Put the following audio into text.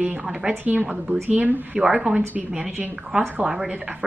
Being on the red team or the blue team, you are going to be managing cross-collaborative efforts.